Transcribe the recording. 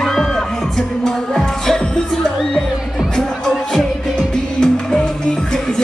ให้เธอไปหมดแล้วรู้สึกโลเลแต่ก็คงโอเค baby you make me crazy.